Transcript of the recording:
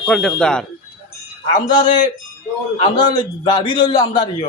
Contractor. আমরা দাবি রইল আমরা।